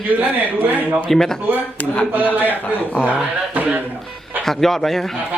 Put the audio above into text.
ยืนแล้วเนี่ยดูไหม กี่เม็ดอะ ดูไหมปืนอะไรอ่ะไม่รู้ อ๋อ หักยอดไปใช่ไหม